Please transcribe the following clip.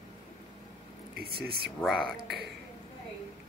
It's this rock.